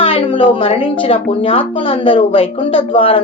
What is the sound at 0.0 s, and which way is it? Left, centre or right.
Speech, left.